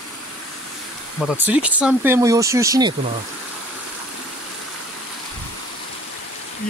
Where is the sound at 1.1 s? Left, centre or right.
Centre.